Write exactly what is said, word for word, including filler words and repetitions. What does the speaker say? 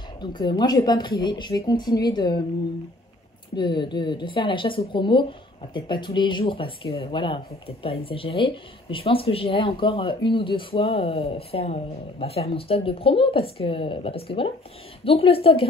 Donc euh, moi, je vais pas me priver, je vais continuer de, de, de, de faire la chasse aux promos. Ah, peut-être pas tous les jours parce que voilà, faut peut-être pas exagérer, mais je pense que j'irai encore une ou deux fois euh, faire, euh, bah, faire mon stock de promos parce que, bah, parce que voilà. Donc le stock